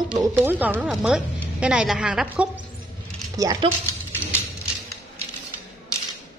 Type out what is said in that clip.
Đủ túi còn rất là mới. Cái này là hàng ráp khúc giả trúc.